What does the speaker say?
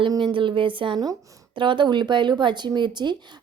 గింజలు వేసాను. తర్వాత ఉల్లిపాయలు, పచ్చిమిర్చి.